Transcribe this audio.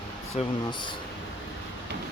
Це у нас.